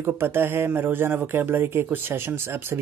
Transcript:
को पता है मैं रोजाना वोकेबलरी के कुछ सेशंस आप सभी।